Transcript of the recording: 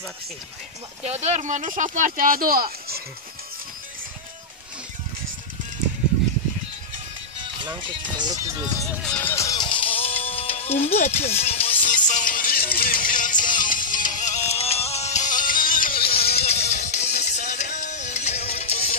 Teodor, mănușa partea a doua. N-am cu ce, m-am luat cu Un băt.